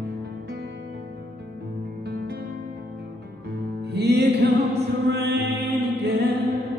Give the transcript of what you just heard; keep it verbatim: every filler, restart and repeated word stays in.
Here comes the rain again.